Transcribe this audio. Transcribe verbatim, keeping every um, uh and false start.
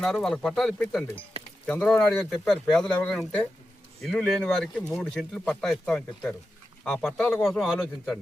వాళ్ళకి పట్టాలు ఇప్పించండి. చంద్రబాబు నాయుడు గారు చెప్పారు, పేదలు ఎవరైనా ఉంటే ఇల్లు లేని వారికి మూడు సెంట్లు పట్టా ఇస్తామని చెప్పారు. ఆ పట్టాల కోసం ఆలోచించండి.